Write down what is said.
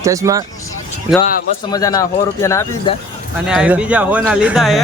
ચશ્મા જો આ મસ્ત મજાના 100 રૂપિયાના આપી દીધા. અને આ બીજા હોના લીધા.